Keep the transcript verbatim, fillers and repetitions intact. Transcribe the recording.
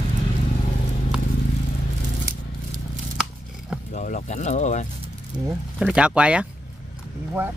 Rồi lọt cảnh nữa rồi. Sao nó chặt quay á?